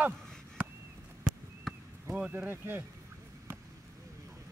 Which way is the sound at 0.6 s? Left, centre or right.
Centre.